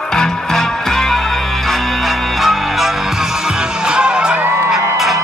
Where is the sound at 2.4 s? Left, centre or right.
Centre.